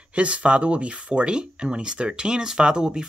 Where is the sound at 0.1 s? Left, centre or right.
Right.